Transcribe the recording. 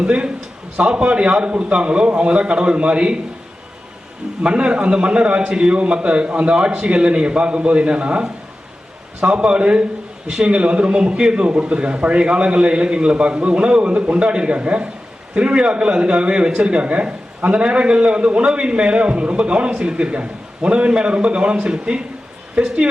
வந்து சாப்பாடு யார் கொடுத்தாங்களோ அவங்க தான் கடவுள் மாதிரி. அந்த மன்னர் ஆட்சியிலையோ மற்ற அந்த ஆட்சிகளில் நீங்கள் பார்க்கும்போது என்னென்னா சாப்பாடு விஷயங்கள் வந்து ரொம்ப முக்கியத்துவம் கொடுத்துருக்காங்க. பழைய காலங்களில் இலக்கியங்களை பார்க்கும்போது உணவை வந்து கொண்டாடி இருக்காங்க. திருவிழாக்கள் அதுக்காகவே வச்சுருக்காங்க. அந்த நேரங்களில் வந்து உணவின் மேலே அவங்க ரொம்ப கவனம் செலுத்தியிருக்காங்க. உணவின் மேலே ரொம்ப கவனம் செலுத்தி ஃபெஸ்டிவல்.